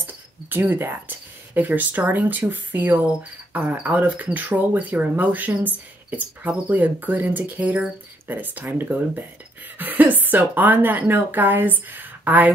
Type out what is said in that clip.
Do that. If you're starting to feel out of control with your emotions, it's probably a good indicator that it's time to go to bed. So on that note, guys, I